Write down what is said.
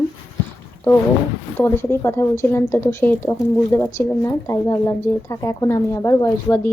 তো তোমাদের সাথেই কথা বলছিলাম, তো সে তখন বুঝতে পারছিলাম না, তাই ভাবলাম যে থাক, এখন আমি আবার ভয়েস ওভার দিয়ে।